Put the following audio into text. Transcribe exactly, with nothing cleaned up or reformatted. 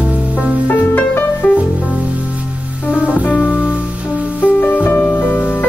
(no speech)